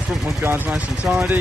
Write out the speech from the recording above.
Front mudguard's nice and tidy.